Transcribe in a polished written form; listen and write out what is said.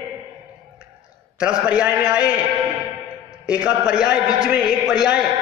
त्रस पर्याय में आए, एक आध पर्याय बीच में एक पर्याय।